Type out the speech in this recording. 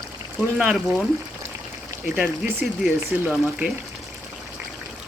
খুলনার বোন এটার বিচি দিয়েছিল আমাকে।